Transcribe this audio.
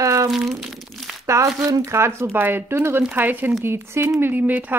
Da sind gerade so bei dünneren Teilchen, die 10 mm